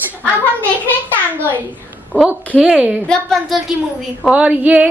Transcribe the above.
अब हम देख रहे हैं टैंगल्ड। ओके, रपंजल की मूवी। और ये।